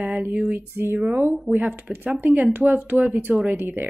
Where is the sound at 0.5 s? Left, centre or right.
Right.